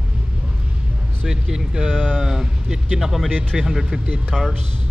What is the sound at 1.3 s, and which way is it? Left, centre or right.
Speech, centre.